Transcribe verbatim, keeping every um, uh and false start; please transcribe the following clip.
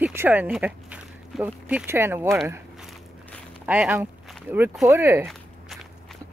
Picture in here. Go picture in the water. I am recorder.